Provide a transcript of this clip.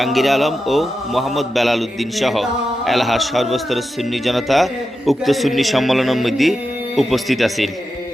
জাহাঙ্গীর আলম ও মোহাম্মদ বেলাল উদ্দিন সহ এলাহার সর্বস্তরের সুন্নি জনতা উক্ত সুন্নি সম্মেলনের মধ্যে উপস্থিত আছিল।